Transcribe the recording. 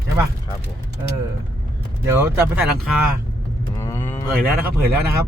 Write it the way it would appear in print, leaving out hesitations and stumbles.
ใช่ป่ะ ครับผม เออ เดี๋ยวจะไปใส่หลังคา เผยแล้วนะครับ เผยแล้วนะครับ